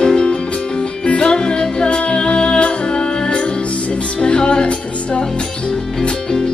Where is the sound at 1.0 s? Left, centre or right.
Left.